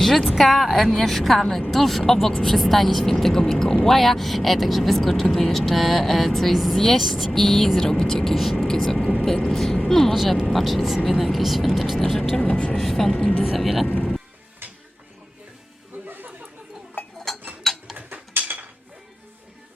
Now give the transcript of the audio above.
Giżycka. Mieszkamy tuż obok przystani Świętego Mikołaja, także wyskoczymy jeszcze coś zjeść i zrobić jakieś szybkie zakupy. No może popatrzeć sobie na jakieś świąteczne rzeczy, bo przecież świąt nigdy za wiele.